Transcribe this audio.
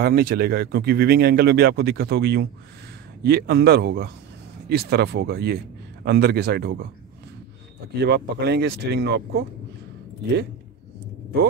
नहीं चलेगा, क्योंकि वीविंग एंगल में भी आपको दिक्कत होगी। यूँ ये अंदर होगा, इस तरफ होगा, ये अंदर के साइड होगा, ताकि जब आप पकड़ेंगे स्टीयरिंग नॉब को ये, तो।